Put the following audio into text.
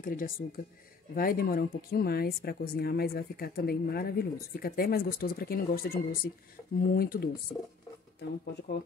De açúcar. Vai demorar um pouquinho mais pra cozinhar, mas vai ficar também maravilhoso. Fica até mais gostoso pra quem não gosta de um doce muito doce. Então, pode colocar.